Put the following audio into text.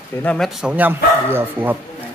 Đến là 1m65 thì phù hợp.